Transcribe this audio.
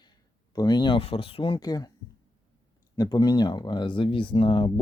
Поміняв форсунки. Не поміняв, а завіз на.